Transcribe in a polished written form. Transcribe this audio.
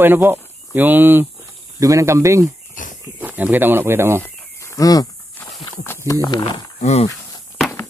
Ano po? Yung dumi ng kambing. Yan, pakita mo na, pakita mo.